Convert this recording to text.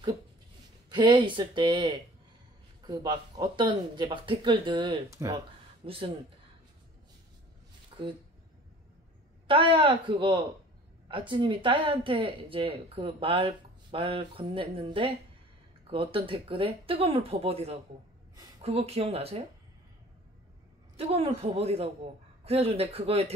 그 배에 있을 때 그 막 어떤 이제 막 댓글들 막 무슨 그 따야 그거 아찌님이 따야한테 이제 그 말 건넸는데 그 어떤 댓글에 뜨거운 물 버버리라고 그거 기억나세요? 뜨거운 물 버버리라고. 그래가지고 내가 그거에.